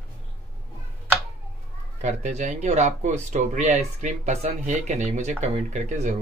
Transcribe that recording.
करते जाएंगे। और आपको strawberry ice cream पसंद है कि नहीं मुझे कमेंट करके ज़रूर।